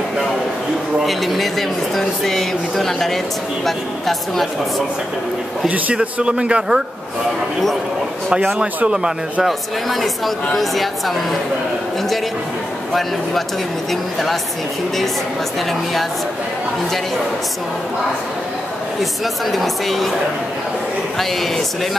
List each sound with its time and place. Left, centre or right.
0.9 s speech: centre
6.1 s speech: right
8.5 s speech: centre
9.5 s speech: centre
19.5 s speech: centre